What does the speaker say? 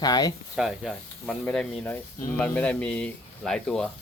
ขาย ใช่ใช่มันไม่ได้มีน้อย มันไม่ได้มีหลายตัว